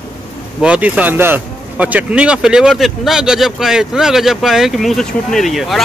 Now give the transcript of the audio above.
बहुत ही शानदार। और चटनी का फ्लेवर तो इतना गजब का है, इतना गजब का है कि मुंह से छूट नहीं रही है। और।